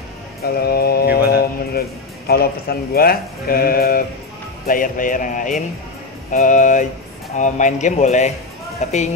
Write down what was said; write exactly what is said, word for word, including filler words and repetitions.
Kalau Gimana? Menurut kalau pesan gua ke player-player yang lain, eh, eh, main game boleh, tapi.